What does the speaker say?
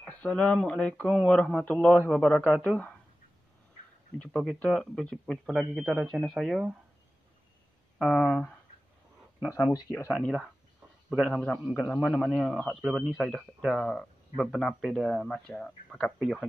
Assalamualaikum warahmatullahi wabarakatuh. Berjumpa lagi kita dalam channel saya. Nak sambung sikit saat ni lah. Bukan nak sambung, maknanya hak sebelum ni saya dah berpenapis dah macam pakai piyuh.